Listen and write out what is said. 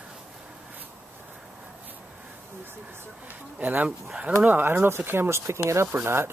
And I don't know if the camera's picking it up or not.